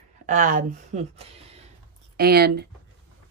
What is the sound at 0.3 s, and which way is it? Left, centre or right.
A woman's voice, centre.